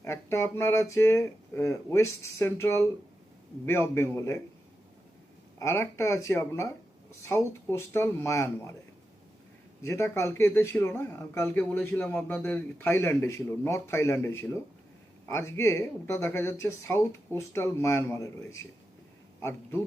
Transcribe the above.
একটা আপনার আছে ওয়েস্ট সেন্ট্রাল বে অফ বেঙ্গলে, আর একটা আছে আপনার সাউথ কোস্টাল মায়ানমারে, যেটা কালকে এতে ছিল না, আমি কালকে বলেছিলাম আপনাদের থাইল্যান্ডে ছিল, নর্থ থাইল্যান্ডে ছিল। আজকে ওটা দেখা যাচ্ছে সাউথ কোস্টাল মায়ানমারে রয়েছে। আর।